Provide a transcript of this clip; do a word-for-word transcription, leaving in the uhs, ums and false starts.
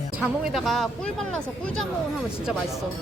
자몽에다가 꿀 발라서 꿀자몽 하면 진짜 맛있어.